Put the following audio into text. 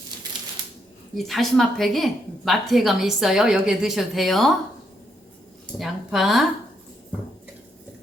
이 다시마팩이 마트에 가면 있어요. 여기에 넣으셔도 돼요. 양파.